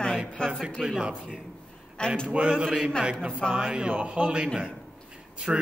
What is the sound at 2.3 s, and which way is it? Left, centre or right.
Speech, right.